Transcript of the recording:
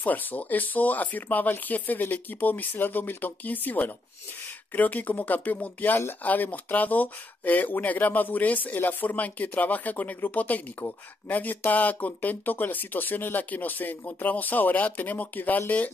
Esfuerzo. Eso afirmaba el jefe del equipo Michelin Milton Keynes y bueno, creo que como campeón mundial ha demostrado una gran madurez en la forma en que trabaja con el grupo técnico. Nadie está contento con la situación en la que nos encontramos ahora. Tenemos que darle